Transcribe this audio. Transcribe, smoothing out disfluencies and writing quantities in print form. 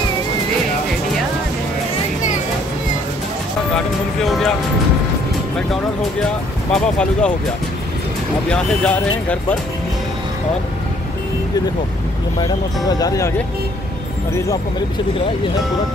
Garden घूम के हो गया, मैकडॉनल्ड हो गया, बाबा फालूदा हो गया। अब यहाँ से जा रहे हैं घर पर। और ये देखो, ये मैडम और सिंगरा जा रही है आगे। और ये जो आपको मेरे पीछे दिख रहा है ये है पूरा।